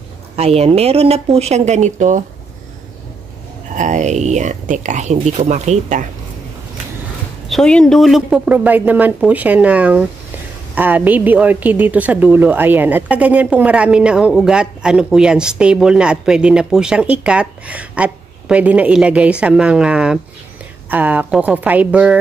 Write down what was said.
Ayan, meron na po siyang ganito. Ayan, teka, hindi ko makita. So, yung dulo po, provide naman po siya ng baby orchid dito sa dulo. Ayan, at ganyan pong marami na ang ugat, ano po yan, stable na at pwede na po siyang ikat at pwede na ilagay sa mga coco fiber.